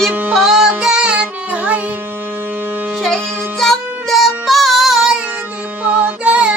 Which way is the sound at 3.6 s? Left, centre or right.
Centre.